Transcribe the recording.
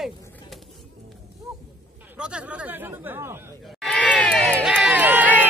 Protes, protes.